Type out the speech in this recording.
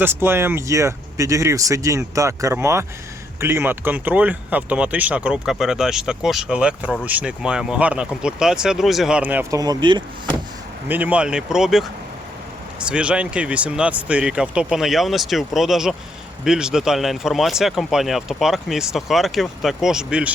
Дисплеєм, є підігрів сидінь та керма, клімат-контроль, автоматична коробка передач, також електроручник маємо. Гарна комплектація, друзі, гарний автомобіль, мінімальний пробіг, свіженький, 18 рік. Авто по наявності у продажу. Більш детальна інформація: компанія «Автопарк», місто Харків. Також більш